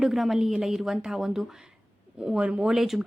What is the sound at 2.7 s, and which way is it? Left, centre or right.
Speech, centre.